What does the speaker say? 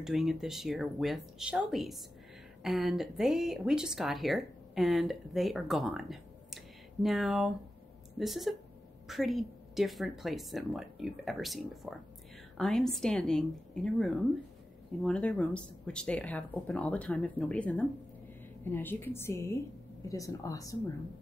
Doing it this year with Shelbee's, and we just got here and they are gone. Now, this is a pretty different place than what you've ever seen before. I am standing in a room, in one of their rooms, which they have open all the time if nobody's in them. And as you can see, it is an awesome room.